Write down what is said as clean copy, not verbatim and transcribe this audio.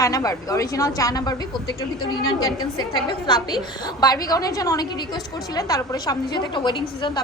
China Barbie, original China Barbie, প্রত্যেকটার ভিতরে inner can can set থাকবে, ফ্লাপি বারবি গাউনের জন্য অনেকে রিকোয়েস্ট করছিলেন। তারপরে সামনে যেহেতু একটা ওয়েডিং সিজন,